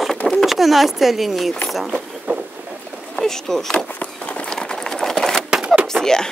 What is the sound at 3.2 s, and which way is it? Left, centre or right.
Speech, centre.